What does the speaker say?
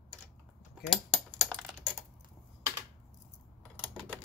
Okay.